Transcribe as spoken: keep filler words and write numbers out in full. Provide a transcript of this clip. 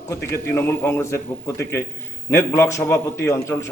পক্ষ থেকে, তৃণমূল কংগ্রেসের পক্ষ থেকে নেত ব্লক সভাপতি, অঞ্চল।